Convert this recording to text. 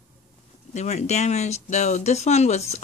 They weren't damaged, though this one was